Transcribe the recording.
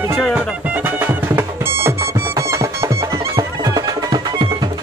पीछे हो जा बेटा।